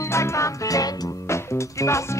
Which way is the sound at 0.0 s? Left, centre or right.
Left.